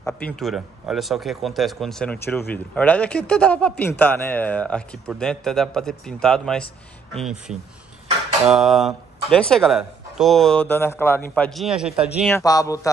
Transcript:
A pintura. Olha só o que acontece quando você não tira o vidro. Na verdade aqui até dava pra pintar, né? Aqui por dentro até dava pra ter pintado, mas enfim. E é isso aí, galera. Tô dando aquela limpadinha, ajeitadinha. Pablo tá